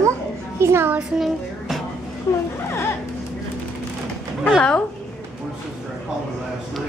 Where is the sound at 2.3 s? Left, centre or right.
Left.